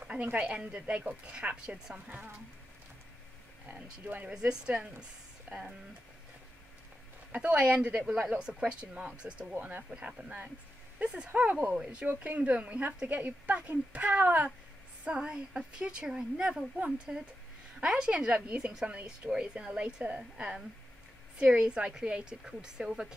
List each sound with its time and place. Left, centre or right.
0.0 s a woman's voice: right
4.0 s a woman's voice: right
4.3 s a woman's voice: centre
7.3 s a woman's voice: right
9.6 s a woman's voice: right
9.8 s a woman's voice: right
15.0 s a woman's voice: centre